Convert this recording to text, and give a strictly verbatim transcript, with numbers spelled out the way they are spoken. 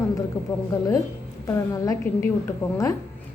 வந்திருக்கு பொங்கல். இப்போ அதை நல்லா கிண்டி விட்டுக்கோங்க.